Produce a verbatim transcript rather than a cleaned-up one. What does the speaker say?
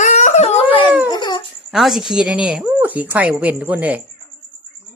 เอาสิขีดให้นี่อู้ขีดไฟบ่เป็นทุกคนเลย.